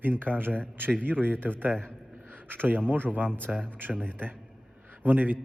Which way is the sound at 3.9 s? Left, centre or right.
Left.